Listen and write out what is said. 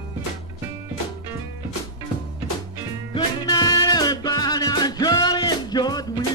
Good night, everybody. I surely enjoyed.